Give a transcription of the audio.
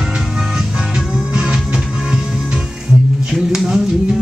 Little children are.